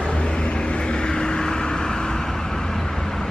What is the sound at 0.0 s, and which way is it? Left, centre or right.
Vehicle, left.